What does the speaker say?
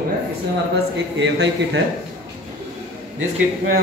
इसमें हमारे पास एक AFI kit है, जिस किट में।